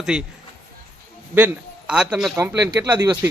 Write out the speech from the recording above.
નથી. બેન, આ તમે કમ્પ્લેન કેટલા દિવસથી?